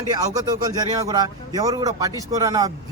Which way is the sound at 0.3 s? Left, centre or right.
Centre.